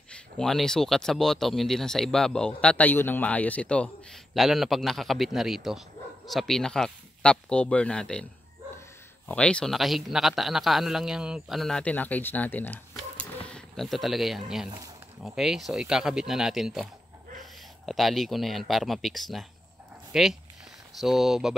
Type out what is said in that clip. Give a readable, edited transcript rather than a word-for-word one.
Kung ano yung sukat sa bottom, yun din sa ibabaw, tatayo ng maayos ito. Lalo na pag nakakabit na rito sa pinaka top cover natin. Okay, so naka ano lang yung ano natin, cage natin ah. Ganito talaga yan, yan. Okay, so ikakabit na natin to. Tatali ko na yan para ma-fix na. Okay? So, babalik.